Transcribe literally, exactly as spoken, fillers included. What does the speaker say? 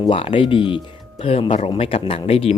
หวะได้ดี เพิ่มอารมณ์ให้กับหนังได้ดี